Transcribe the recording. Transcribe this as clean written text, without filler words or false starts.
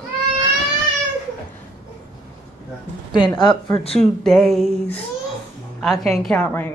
Been up for 2 days. I can't count right